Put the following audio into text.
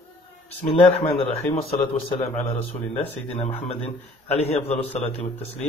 بسم الله الرحمن الرحيم، والصلاة والسلام على رسول الله سيدنا محمد عليه أفضل الصلاة والتسليم.